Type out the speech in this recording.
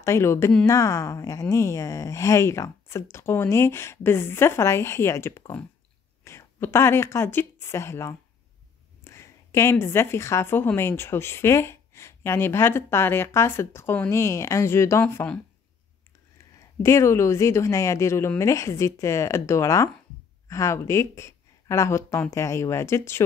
طيلو بنه يعني هايلة، صدقوني بزاف رايح يعجبكم، وطريقه جد سهلة. كاين بزاف يخافوه وما ينجحوش فيه، يعني بهذه الطريقة صدقوني un jeu d'enfant. ديروا له، زيدوا هنايا ديروا له مليح زيت الذرة. هاوليك راهو ال thon تاعي واجد.